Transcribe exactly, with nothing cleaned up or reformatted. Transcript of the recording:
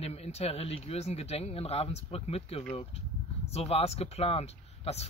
Dem interreligiösen Gedenken in Ravensbrück mitgewirkt. So war es geplant. Das